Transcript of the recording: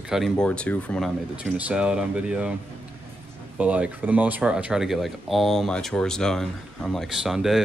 Cutting board too from when I made the tuna salad on video. But like for the most part, I try to get like all my chores done on like Sunday.